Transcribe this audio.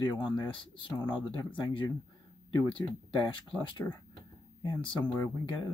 Video on this, showing all the different things you can do with your dash cluster, and somewhere we can get it.